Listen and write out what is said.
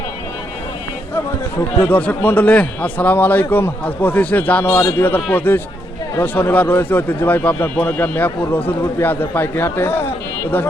সুপ্রিয় দর্শক মণ্ডলী, আসসালামু আলাইকুম। আজ 25শে জানুয়ারি 2025 রোজ শনিবার রয়েছে ঐতিহ্যবাহী পাবনার বনগ্রাম মিয়াপুর রসুলপুর পেঁয়াজের পাইকারি হাটে। তো দর্শক।